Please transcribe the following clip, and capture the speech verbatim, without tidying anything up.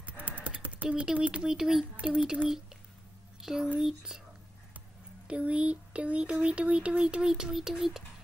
Delete, delete, delete, delete, delete, delete, delete, delete, delete, delete, delete, delete, delete, delete, delete.